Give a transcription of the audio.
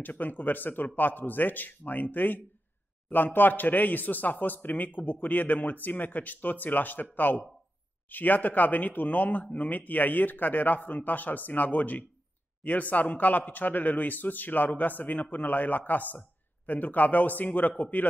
Începând cu versetul 40, mai întâi. La întoarcere, Iisus a fost primit cu bucurie de mulțime, căci toți îl așteptau. Și iată că a venit un om numit Iair, care era fruntaș al sinagogii. El s-a aruncat la picioarele lui Iisus și l-a rugat să vină până la el acasă, pentru că avea o singură copilă.